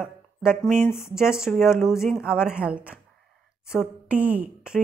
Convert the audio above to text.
That means just we are losing our health. So tea tree.